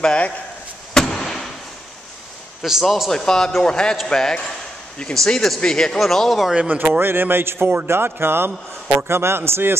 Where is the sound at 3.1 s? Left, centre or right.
Centre.